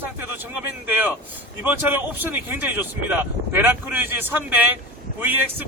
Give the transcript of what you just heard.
상태도 점검했는데요. 이번 차량 옵션이 굉장히 좋습니다. 베라크루즈 300 VX.